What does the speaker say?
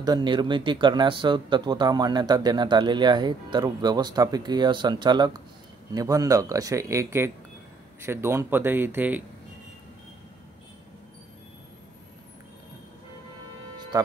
निर्मिती करण्यास तत्वतः मान्यता देण्यात आलेली आहे. तर व्यवस्थापकीय संचालक, निबंधक असे एक एक असे दोन पदे इथे.